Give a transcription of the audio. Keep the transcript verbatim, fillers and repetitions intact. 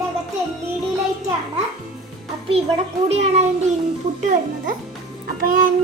അകത്ത് L E D light ആണ്. അപ്പോൾ ഇവിടെ കൂടിയാണ് അതിന്റെ ഇൻപുട്ട് വരുന്നത്. അപ്പോൾ ഞാൻ.